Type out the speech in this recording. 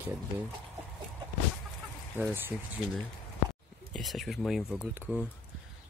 Jakby. Zaraz się widzimy. Jesteśmy już w moim ogródku.